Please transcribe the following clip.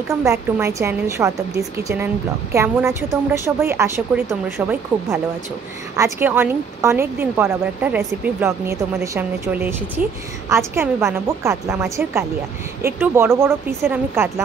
Welcome back to my channel Shatabdi's kitchen and blog. কেমন আছো তোমরা সবাই? আশা করি তোমরা সবাই খুব ভালো আছো। আজকে অনেক অনেক দিন পর আবার একটা রেসিপি ব্লগ নিয়ে তোমাদের সামনে চলে এসেছি। আজকে আমি বানাবো কাতলা মাছের কালিয়া। একটু বড় বড় পিসের আমি কাতলা